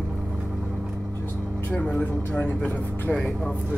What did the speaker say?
Just trim a little tiny bit of clay off the